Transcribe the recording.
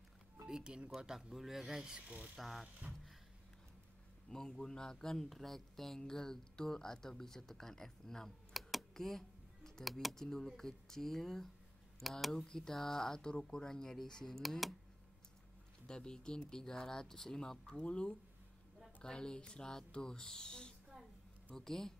Bikin kotak dulu ya guys, kotak menggunakan rectangle tool atau bisa tekan F6. Oke, kita bikin dulu kecil, lalu kita atur ukurannya di sini. Kita bikin 350 kali 100. Oke.